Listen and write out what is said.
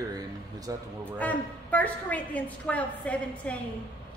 Is that where we're at? 1 Corinthians 12:17.